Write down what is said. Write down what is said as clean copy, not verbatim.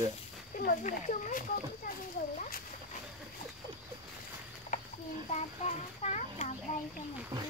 Cái một dùng chung ấy cô cũng cho đi dùng đó. Xin ta ta vào đây cho một.